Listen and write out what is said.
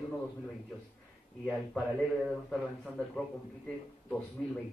2022. Y al paralelo ya debemos estar lanzando el Procompite 2022.